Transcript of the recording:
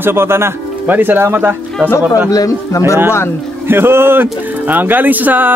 Suporta na. Buddy, salamat ah. Sa No suporta. problem. Number Ayan. one. Yun. Ang galing siya sa